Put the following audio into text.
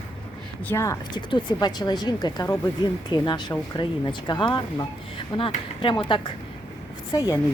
Я в Тіктоці бачила жінку, яка робить вінки, наша україночка. Гарно. Вона прямо так в це я не.